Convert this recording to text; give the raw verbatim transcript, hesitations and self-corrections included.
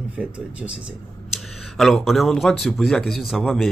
Fête diocésaine. Alors, on est en droit de se poser la question de savoir, mais